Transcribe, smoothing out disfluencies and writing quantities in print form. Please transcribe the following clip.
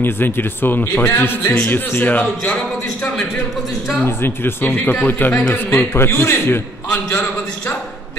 Не заинтересован в пратиште, если я не заинтересован в какой-то мирской пратиште,